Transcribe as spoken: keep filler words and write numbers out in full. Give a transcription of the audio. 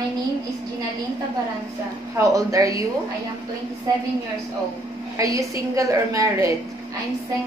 My name is Ginalyn Tabaranza. How old are you? I am twenty-seven years old. Are you single or married? I'm single.